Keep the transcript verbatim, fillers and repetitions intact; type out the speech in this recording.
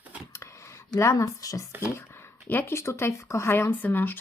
Dla nas wszystkich. Jakiś tutaj kochający mężczyzna.